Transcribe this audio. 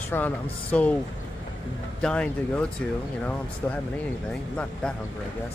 Restaurant I'm so dying to go to, you know, I'm still haven't eaten anything. I'm not that hungry, I guess.